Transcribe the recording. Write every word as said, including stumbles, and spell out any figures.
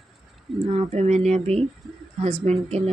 यहाँ पे मैंने अभी हस्बैंड के।